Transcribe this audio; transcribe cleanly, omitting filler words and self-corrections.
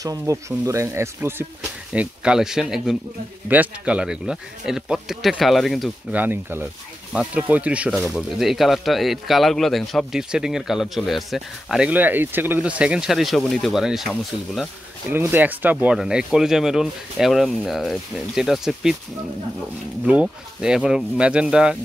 অসম্ভব সুন্দর exclusive collection, একদম বেস্ট কালার এগুলো। এটা প্রত্যেকটা কালারে কিন্তু রানিং কালার, মাত্র 3500 টাকা পড়বে। যে এই কালারটা, এই কালারগুলো দেখেন সব ডিপ সেটিংয়ের কালার চলে আসছে। আর এগুলো ইচ্ছেগুলো কিন্তু সেকেন্ড শাড়ি হিসেবে নিতে পারেন। এই শামুসিলগুলো, এগুলো কিন্তু এক্সট্রা বর্ডার না। এই কলিজা মেরুন, এবার যেটা হচ্ছে পিচ ব্লু, এরপরে ম্যাজেন্ডা।